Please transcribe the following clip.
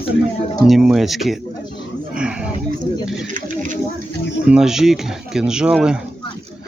Німецькі ножі, кинжали.